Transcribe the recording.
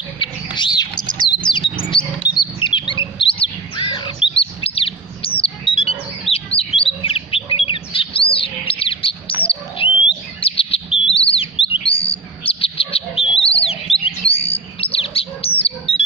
(no speech)